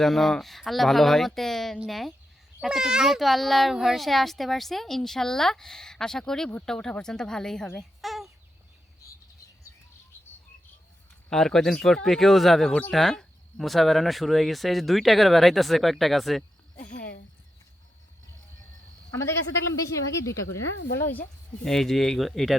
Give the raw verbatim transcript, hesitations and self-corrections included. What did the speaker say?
যেন হ্যাঁ, আল্লাহ ভালো ভালো হয়। মতে নেয়। এতটুকু যেহেতু আল্লাহর ভরসায় আসতে পারছি, ইনশাল্লাহ আশা করি ভুট্টা ওঠা পর্যন্ত ভালোই হবে। আর কয়দিন পর পেকেও যাবে ভুট্টা, মোচা বেড়ানো শুরু হয়ে গেছে। এই যে দুইটা করে বেড়াইতেছে কয়েকটা গাছে। হ্যাঁ, আমাদের কাছে দেখলাম বেশিরভাগই দুইটা করে, না বলো ওই যে এই যে এইটা।